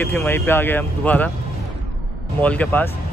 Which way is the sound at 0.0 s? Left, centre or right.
Centre.